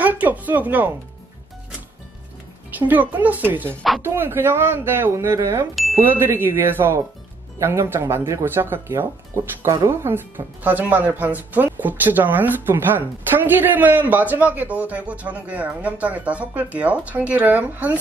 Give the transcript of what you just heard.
할 게 없어요. 그냥 준비가 끝났어요. 이제 보통은 그냥 하는데 오늘은 보여드리기 위해서 양념장 만들고 시작할게요. 고춧가루 한 스푼, 다진 마늘 반 스푼, 고추장 한 스푼 반. 참기름은 마지막에 넣어도 되고 저는 그냥 양념장에다 섞을게요. 참기름 한